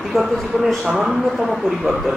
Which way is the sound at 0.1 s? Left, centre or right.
Centre.